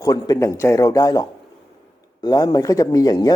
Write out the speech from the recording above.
คนเป็นดั่งใจเราได้หรอก และมันก็จะมีอย่างเงี้ย